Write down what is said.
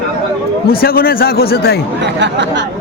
মুসা কোনে যা করছে তাই।